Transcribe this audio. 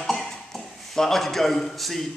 Like I could go see.